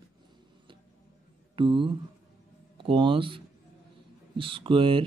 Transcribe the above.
Two cos square.